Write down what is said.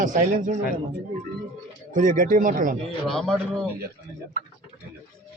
Silence కొద్దిగా గట్టిగా మాట్లాడండి. ఈ రామడుగు.